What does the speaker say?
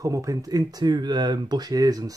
Come up into bushes and